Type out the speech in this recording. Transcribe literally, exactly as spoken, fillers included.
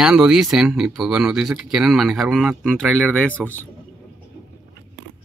Dicen, y pues bueno, dice que quieren manejar una, un tráiler de esos.